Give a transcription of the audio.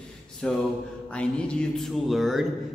So I need you to learn.